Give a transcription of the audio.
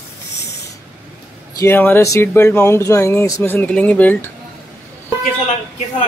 ये हमारे seat belt mount जो आएंगे, इसमें से निकलेंगे बेल्ट। कैसा लगा?